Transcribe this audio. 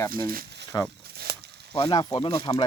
บหนึ่ง ครับ พอหน้าฝนไม่ต้องทำอะไร